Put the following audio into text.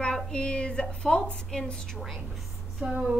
About is faults and strengths. So